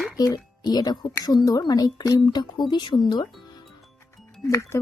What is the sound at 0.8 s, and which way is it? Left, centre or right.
A woman's voice, left.